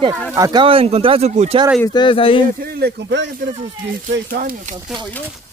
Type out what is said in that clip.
Acaba de encontrar su cuchara y ustedes ahí. Sí, le compré que tiene sus 16 años, Santiago yo.